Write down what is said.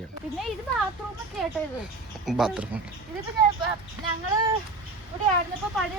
പിന്നെ ഇത് ബാത്റൂം ഒക്കെ കേട്ടോ. ഇത് ബാത്റൂം. ഇതിപ്പോ ഞങ്ങള് ഇവിടെ ആയിരുന്നപ്പോ പണി.